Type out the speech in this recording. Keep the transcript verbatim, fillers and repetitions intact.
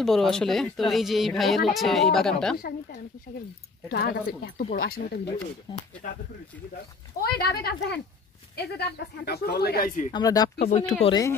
বড় আসলে। তো এই যে এই ভাইয়ের হচ্ছে এই বাগানটা। এত বড় আসলে এটা ভিডিও। ওই ডাবে গাছ দেখেন, এই যে ডাব গাছ। আমরা ডাব খাবো একটু পরে।